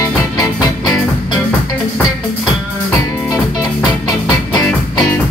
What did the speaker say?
(no speech)